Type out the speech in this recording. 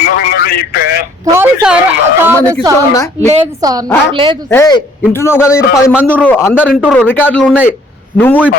ఉన్నట్టు చెప్పా. కాదు సార్, కాదు నీకు ఇష్టం సార్. ఉందా? లేదు సార్, నాకు లేదు. ఏయ్, వింటున్నావు కదా, ఇటు 10 మంది ఉర్రు, అందరు వింటుర్రు, రికార్డులు ఉన్నాయి. నువ్వు.